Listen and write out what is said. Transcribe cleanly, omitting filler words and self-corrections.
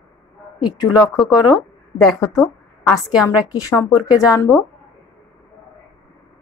একটু লক্ষ্য করো, দেখো তো আজকে আমরা কি সম্পর্কে জানব।